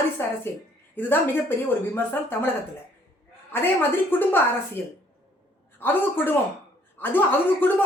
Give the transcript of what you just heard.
வாரிசு அரசியல், இதுதான் மிகப்பெரிய ஒரு விமர்சனம் தமிழகத்தில். அதே மாதிரி குடும்ப அரசியல், அவங்க குடும்பம், அதுவும் அவங்க குடும்பம்.